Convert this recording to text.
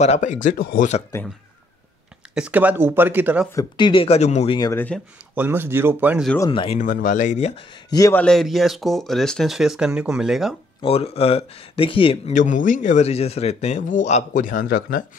पर आप एग्जिट हो सकते हैं। इसके बाद ऊपर की तरफ 50 डे का जो मूविंग एवरेज है ऑलमोस्ट 0.091 वाला एरिया, ये वाला एरिया इसको रेजिस्टेंस फेस करने को मिलेगा। और देखिए जो मूविंग एवरेजेस रहते हैं वो आपको ध्यान रखना है।